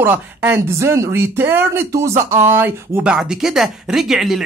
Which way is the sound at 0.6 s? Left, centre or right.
Right.